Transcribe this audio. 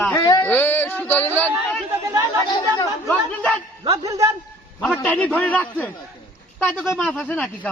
এই সুতা দিলেন। আমার টাইনি ধরে রাখছে, তাই তো কই মাছ আছে নাকি?